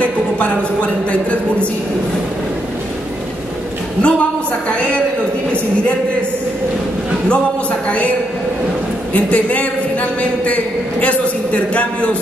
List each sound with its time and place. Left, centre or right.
0.0 s speech: left
4.0 s a sound: left
9.1 s a man's voice: left